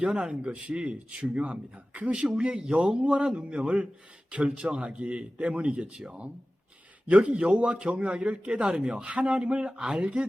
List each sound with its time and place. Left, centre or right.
0.1 s speech: centre